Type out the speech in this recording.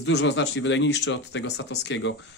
Dużo znacznie wydajniejszy od tego satowskiego.